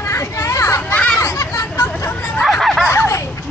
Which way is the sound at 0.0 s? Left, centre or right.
Left.